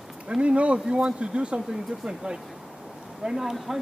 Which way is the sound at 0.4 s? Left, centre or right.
Right.